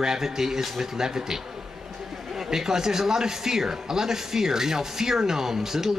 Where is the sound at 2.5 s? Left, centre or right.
Centre.